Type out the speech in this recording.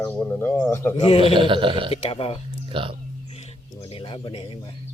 างบนน่ะเนาะ สิกลับเอา ครับ งวดนี้ละบ่แน่ยังว่า